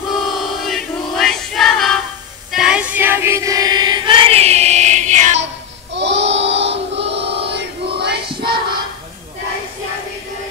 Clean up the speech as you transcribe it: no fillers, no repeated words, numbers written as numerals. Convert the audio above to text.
भूर्भुवस्वः तस्य विदुर्वरेण्यम्। ॐ भूर्भुवस्वः तस्य।